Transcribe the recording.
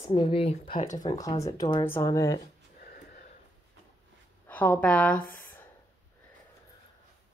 Maybe put different closet doors on it. Hall bath.